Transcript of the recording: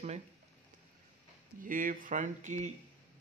में ये फ्रंट की।